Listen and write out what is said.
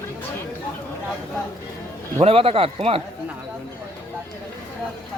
ধনে পাতা কার তোমার? না।